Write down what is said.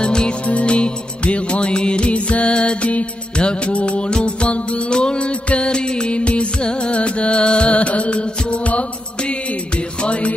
مثلي بغير زادي يكون فضل الكريم زادا. سألت ربي بخير.